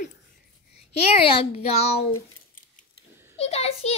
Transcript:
Here you go. You guys see